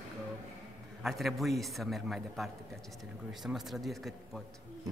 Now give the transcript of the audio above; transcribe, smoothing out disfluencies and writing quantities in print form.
Că ar trebui să merg mai departe pe aceste lucruri și să mă străduiesc cât pot.